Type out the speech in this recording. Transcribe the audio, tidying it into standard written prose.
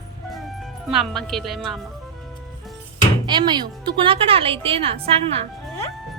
मामा केलंय मामा. ए मयू, तू कुणाकडे आला इथे ना, सांग ना.